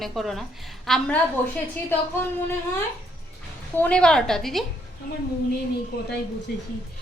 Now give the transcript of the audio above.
করো না, আমরা বসেছি তখন মনে হয় 11:45। দিদি আমার মনে নেই কোথায় বসেছি।